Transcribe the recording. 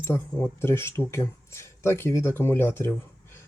От три штуки, так і від акумуляторів.